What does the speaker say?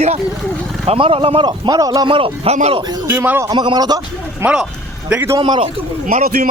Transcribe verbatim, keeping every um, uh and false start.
না। হ্যাঁ মারো, লা মারো, মারো, লা মারো, হ্যাঁ মারো, তুমি মারো, আমাকে মারো তো, মারো দেখি তোমার, মারো, মারো তুমি।